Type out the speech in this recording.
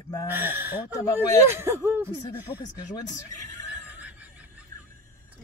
Mais, oh tabarouette! Vous savez pas qu'est-ce que je vois dessus.